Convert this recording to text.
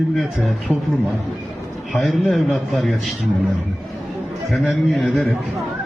Millete, topluma hayırlı evlatlar yetiştirmelerini temenni ederek.